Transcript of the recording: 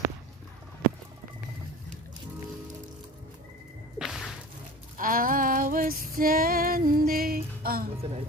I was standing.